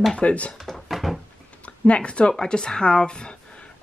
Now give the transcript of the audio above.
Method. Next up, I just have